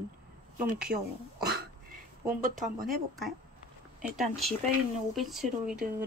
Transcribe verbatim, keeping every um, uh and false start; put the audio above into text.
너무 귀여워. 원부터 한번 해볼까요? 일단 집에 있는 오비츠로이드.